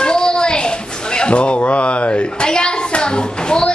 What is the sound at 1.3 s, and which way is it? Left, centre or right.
Speech, left.